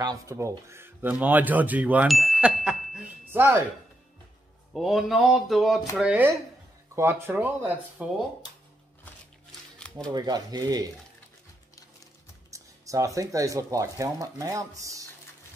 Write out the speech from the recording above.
Comfortable than my dodgy one. So, uno, due, tre, quattro, that's four. What do we got here? So I think these look like helmet mounts.